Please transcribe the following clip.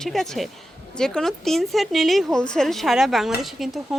ঠিক আছে? যে কোনো 3 সেট নিলেই হোলসেল, সারা বাংলাদেশে কিন্তু হোম।